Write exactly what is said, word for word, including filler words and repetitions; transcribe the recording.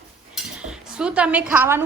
શું તમે ખાવાનું?